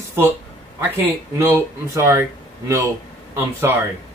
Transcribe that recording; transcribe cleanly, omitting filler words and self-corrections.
Fuck. I can't. No, I'm sorry. No, I'm sorry.